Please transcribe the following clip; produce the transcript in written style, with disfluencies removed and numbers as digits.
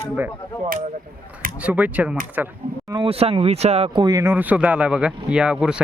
बर, शुभेच्छा तुम्हाला. चला, नऊ सांगवीचा कोहिनूर सुद्धा आला बघा या गुरसा.